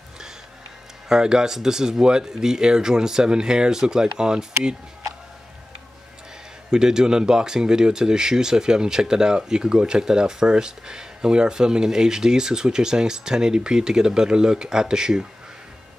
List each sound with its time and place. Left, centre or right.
1.0 s speech: centre
6.7 s speech: centre